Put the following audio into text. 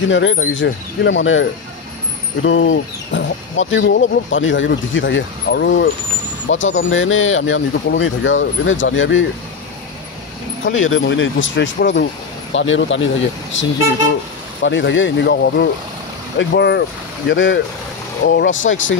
Kinare thakise, kile mane etu mati tu olop olop tani thake tu dikhi thake. Aru bacha time te ene ami khan etu colony thakia ene jania bi khali yate nohoi na etu stretch para tu tani tu tani thake, sinking etu tani thake. Enika hua tu ekbar yate rasta extension.